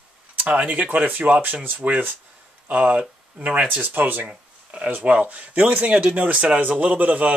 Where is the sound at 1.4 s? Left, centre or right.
Right.